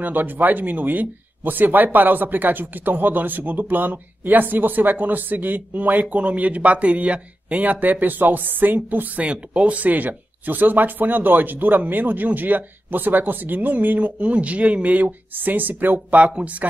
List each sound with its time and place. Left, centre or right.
0.0 s speech: right